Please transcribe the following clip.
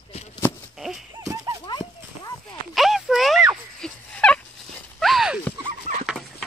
Why did you drop it? Avery!